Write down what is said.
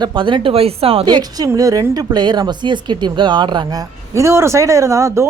18 வயசு தான் ஆகுது. எக்ஸ்ட்ரீம்லேயும் ரெண்டு பிளேயர் நம்ம சிஎஸ்கே டீமுக்காக ஆடுறாங்க. இது ஒரு சைடு இருந்தாலும்.